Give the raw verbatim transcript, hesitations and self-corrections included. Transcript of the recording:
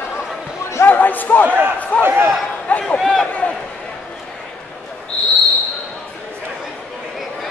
All right, score here, score here. Ankle, pick up the ankle.